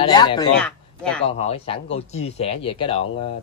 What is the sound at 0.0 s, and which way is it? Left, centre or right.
Speech, centre.